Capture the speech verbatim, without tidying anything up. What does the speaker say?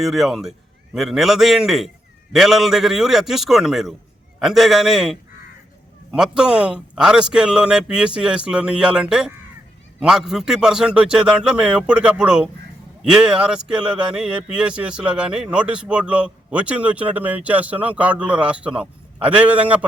Urea ఉంది. మీరు నిలదీయండి, డీలర్ల దగ్గర యూరియా తీసుకోండి మీరు. అంతేగాని మొత్తం ఆర్ఎస్కేల్లోనే పిఎస్సిఎస్లోనే ఇవ్వాలంటే మాకు ఫిఫ్టీ పర్సెంట్ వచ్చే దాంట్లో మేము ఎప్పటికప్పుడు ఏ ఆర్ఎస్కేలో కానీ ఏ పిఎస్సిఎస్లో కానీ నోటీస్ బోర్డులో వచ్చింది వచ్చినట్టు మేము ఇచ్చేస్తున్నాం, కార్డులో రాస్తున్నాం. అదేవిధంగా.